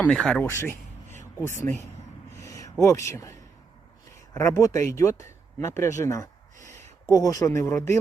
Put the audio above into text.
Самый хороший, вкусный. В общем, работа идет напряжена. Кого що не вродило.